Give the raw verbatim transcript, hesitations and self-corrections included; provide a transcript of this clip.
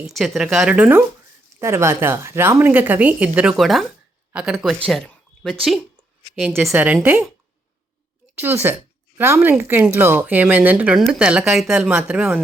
చిత్రకారుడును తర్వాత రామలింగ కవి ఇద్దరు కూడా అక్కడికి వచ్చారు. వచ్చి ఏం చేశారంటే చూశారు. రామలింగ ఇంట్లో ఏమైందంటే రెండు తెల్ల కాగితాలు మాత్రమే ఉన్నాయి.